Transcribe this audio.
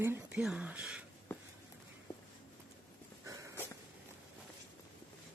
PH.